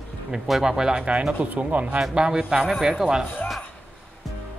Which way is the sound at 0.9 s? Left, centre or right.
Right.